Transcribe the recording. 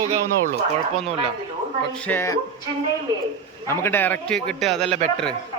പോകാവുന്നേ ഉള്ളൂ, കുഴപ്പമൊന്നുമില്ല. പക്ഷേ നമുക്ക് ഡയറക്റ്റ് കിട്ടുക, അതല്ല ബെറ്റർ.